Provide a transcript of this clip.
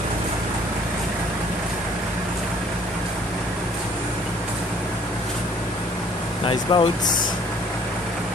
Nice boats.